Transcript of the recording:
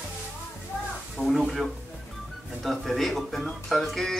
Un núcleo. Entonces te digo, pues, ¿no? ¿Sabes qué?